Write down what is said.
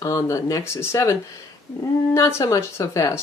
On the Nexus 7, not so much so fast.